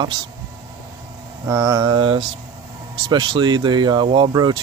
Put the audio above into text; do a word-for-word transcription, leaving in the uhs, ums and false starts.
Uh, especially the uh, Walbro.